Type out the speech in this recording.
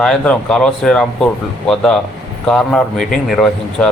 సాయంత్రం కాల్వ శ్రీరాంపూర్ వద్ద corner meeting నిర్వహించారు.